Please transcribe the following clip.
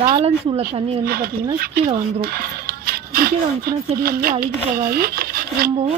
Balance உள்ள தண்ணி வந்து பார்த்திங்கன்னா கீழே வந்துடும். இப்படி கீழே வந்துச்சுன்னா செடி வந்து அழுகி போகாது, ரொம்பவும்.